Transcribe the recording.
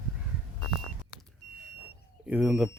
இது இந்த.